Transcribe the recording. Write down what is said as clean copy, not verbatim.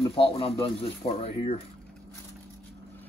The pot when I'm done is this part right here.